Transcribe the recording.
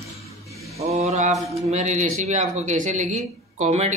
और आप मेरी रेसिपी आपको कैसे लगी कमेंट।